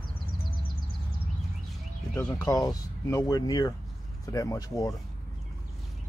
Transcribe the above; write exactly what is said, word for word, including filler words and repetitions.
It doesn't cause nowhere near for that much water.